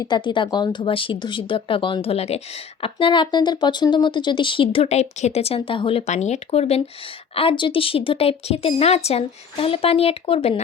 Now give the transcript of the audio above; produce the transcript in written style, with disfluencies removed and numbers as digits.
তিতা তিতা গন্ধ বা সিদ্ধ সিদ্ধ একটা গন্ধ লাগে। আপনারা আপনাদের পছন্দ মতো যদি সিদ্ধ টাইপ খেতে চান তাহলে পানি অ্যাড করবেন, আর যদি সিদ্ধ টাইপ খেতে না চান তাহলে পানি অ্যাড করবেন না।